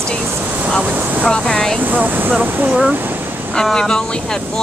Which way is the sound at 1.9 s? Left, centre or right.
Right.